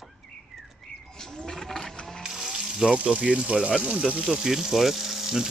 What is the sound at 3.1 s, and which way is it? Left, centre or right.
Speech, right.